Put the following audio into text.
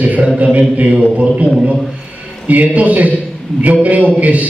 Francamente oportuno. Y entonces yo creo que es